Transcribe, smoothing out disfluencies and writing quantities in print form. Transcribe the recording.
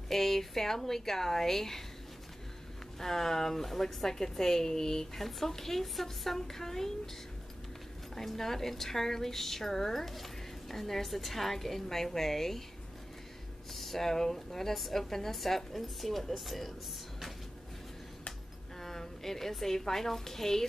A Family Guy. It looks like it's a pencil case of some kind. I'm not entirely sure. And there's a tag in my way. So let us open this up and see what this is. It is a vinyl case.